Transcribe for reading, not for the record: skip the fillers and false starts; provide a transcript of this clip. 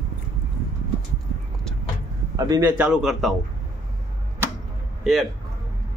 अभी मैं चालू करता हूँ। एक।